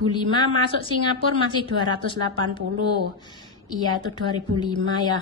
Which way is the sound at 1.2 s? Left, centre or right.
Centre.